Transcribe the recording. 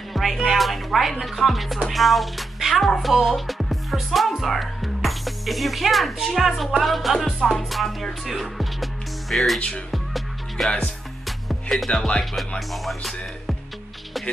Right now and write in the comments on how powerful her songs are. If you can, she has a lot of other songs on there too. Very true. You guys hit that like button like my wife said.